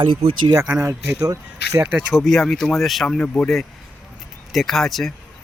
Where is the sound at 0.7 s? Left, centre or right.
Right.